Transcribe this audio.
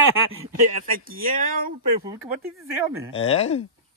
Essa aqui é o perfume que eu vou te dizer, homem. É?